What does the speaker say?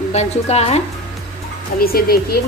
बन चुका है। अब इसे देखिए।